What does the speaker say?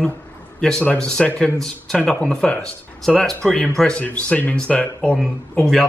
Yesterday was the second, turned up on the first. So that's pretty impressive, seeming that on all the